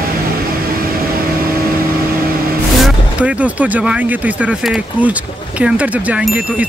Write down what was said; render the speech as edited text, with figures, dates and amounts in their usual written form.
तो ये दोस्तों जब आएंगे तो इस तरह से क्रूज के अंदर जब जाएंगे तो इस